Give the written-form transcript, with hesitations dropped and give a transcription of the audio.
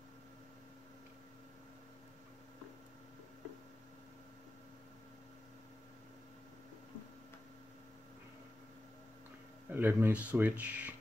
Let me switch.